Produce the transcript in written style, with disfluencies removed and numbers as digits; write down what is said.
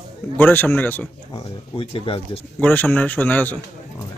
ঘরের সামনে গাছো? ওই যে গাছ যে। ঘরের সামনে সজনা গাছো?